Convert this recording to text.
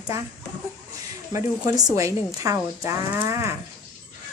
จ้า มาดูคนสวยหนึ่งเข่าจ้า